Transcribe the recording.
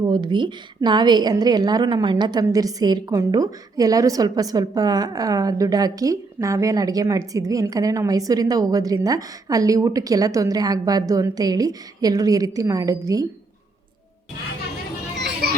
ಹೋದ್ವಿ. ನಾವೇ ಅಂದರೆ ಎಲ್ಲರೂ ನಮ್ಮ ಅಣ್ಣ ತಮ್ಮಂದಿರು ಸೇರಿಕೊಂಡು ಎಲ್ಲರೂ ಸ್ವಲ್ಪ ಸ್ವಲ್ಪ ದುಡ್ಡು ಹಾಕಿ ನಾವೇ ಅಲ್ಲಿ ಅಡುಗೆ ಮಾಡಿಸಿದ್ವಿ. ಏನಕ್ಕಂದರೆ ನಾವು ಮೈಸೂರಿಂದ ಹೋಗೋದ್ರಿಂದ ಅಲ್ಲಿ ಊಟಕ್ಕೆಲ್ಲ ತೊಂದರೆ ಆಗಬಾರ್ದು ಅಂತ ಹೇಳಿ ಎಲ್ಲರೂ ಈ ರೀತಿ ಮಾಡಿದ್ವಿ.